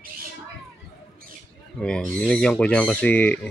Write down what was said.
Ayan, nilagyan ko dyan kasi.